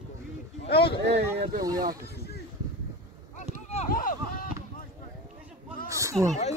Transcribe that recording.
Evo ga! Ej, jebe u jako su. Svak.